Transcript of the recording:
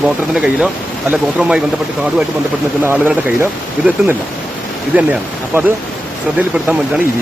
ഗോത്രത്തിന്റെ കയ്യിലോ അല്ല ഗോത്രവുമായി ബന്ധപ്പെട്ട് കാടുമായിട്ട് ബന്ധപ്പെട്ട് നിൽക്കുന്ന ആളുകളുടെ കയ്യിലോ ഇത് എത്തുന്നില്ല. ഇത് തന്നെയാണ്. അപ്പോൾ അത് ശ്രദ്ധയിൽപ്പെടുത്താൻ വേണ്ടിയിട്ടാണ് ഈ.